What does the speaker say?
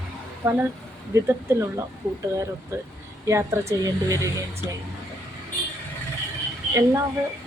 പല വിധത്തിലുള്ള കൂട്ടുകാരൊത്ത് യാത്ര ചെയ്യേണ്ടി വരികയും ചെയ്യുന്നത്. എല്ലാ.